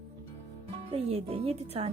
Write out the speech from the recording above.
ve 7. 7 tane.